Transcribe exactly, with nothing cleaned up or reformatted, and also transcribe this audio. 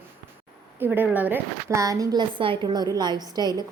ഇവിടെയുള്ളവർ planning less ആയിട്ടുള്ള ഒരു life style.